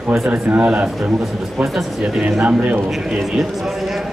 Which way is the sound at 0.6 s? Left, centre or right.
Right.